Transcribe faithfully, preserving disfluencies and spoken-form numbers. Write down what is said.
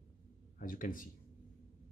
as you can see.